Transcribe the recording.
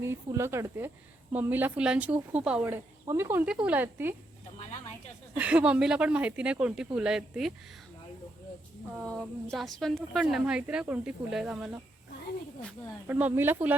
मी फुलं काढते. मम्मीला फुलांची खूप खूप आवड आहे. मम्मी, कोणती फुलं आहेत ती? मला माहित असं. मम्मीला पण माहिती नाही कोणती फुलं आहेत ती. जास्वंद पण नाही माहिती नाही कोणती फुलं आहेत आम्हाला. पण मम्मीला फुलं.